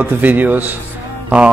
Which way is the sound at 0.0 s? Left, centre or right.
Right.